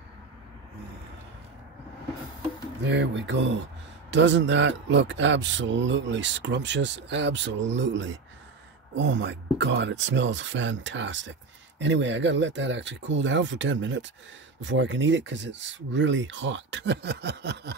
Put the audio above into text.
There we go. Doesn't that look absolutely scrumptious? Absolutely. Oh my God, it smells fantastic. Anyway, I got to let that actually cool down for 10 minutes before I can eat it because it's really hot.